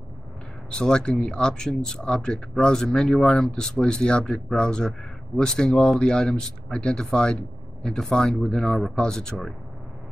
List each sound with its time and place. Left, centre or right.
0.7 s speech: centre